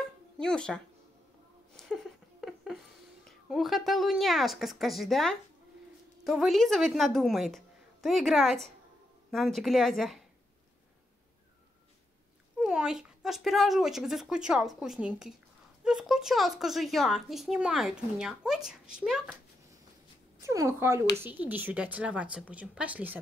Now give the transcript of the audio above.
Нюша? Ух, это луняшка, скажи, да? То вылизывать надумает, то играть на ночь глядя. Ой, наш пирожочек заскучал, вкусненький. Заскучал, скажи я, не снимают меня. Ой, шмяк. Ты мой холёсий, иди сюда, целоваться будем. Пошли со мной.